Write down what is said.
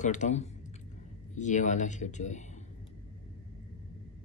करता हूँ ये वाला शेड जो है।